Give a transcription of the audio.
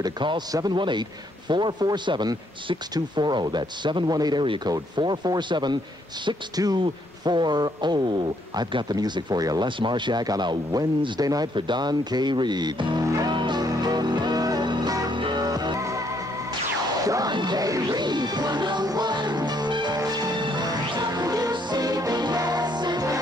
To call 718-447-6240. That's 718 area code 447-6240. I've got the music for you. Les Marshak on a Wednesday night for Don K. Reed. Don K. Reed. 101 WCBS.